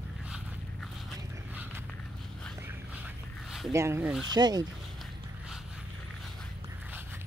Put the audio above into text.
Get down here in the shade.